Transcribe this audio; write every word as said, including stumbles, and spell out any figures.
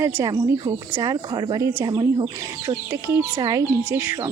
যেমনই হোক, যার ঘরবাড়ি যেমনই হোক, প্রত্যেকেই চায় নিজের।